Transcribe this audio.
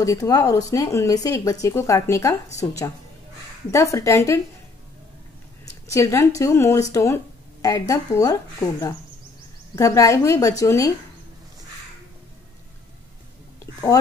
क्रोधित हुआ और उसने उनमें से एक बच्चे को काटने का सोचा। The frightened children threw more stone at the poor cobra. घबराए हुए बच्चों ने और